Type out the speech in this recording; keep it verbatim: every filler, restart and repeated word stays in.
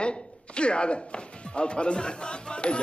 He? Hadi al paranı.